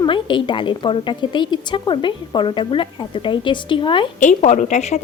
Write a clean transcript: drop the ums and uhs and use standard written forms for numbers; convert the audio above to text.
এই ডালের পরোটা খেতেই ইচ্ছা করবে, পরোটাগুলো এতটাই টেস্টি হয়। এই পরোটার সাথে।